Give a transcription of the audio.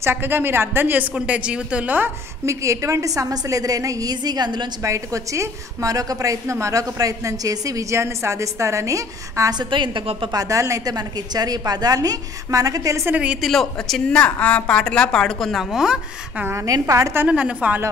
చక్కగా మీరు అర్థం చేసుకుంటే జీవితంలో మీకు ఎటువంటి సమస్యలు ఎదురైనా ఈజీగా అందులోంచి బయటకు వచ్చి మరొక ప్రయత్నం మరొక ప్రయత్నం చేసి విజయాన్ని సాధిస్తారని ఆశతో ఇంత గొప్ప పదాలను అయితే మనకి ఇచ్చారు. ఈ పదాల్ని మనకు తెలిసిన రీతిలో చిన్న పాటలా పాడుకుందాము. నేను పాడతాను, నన్ను ఫాలో.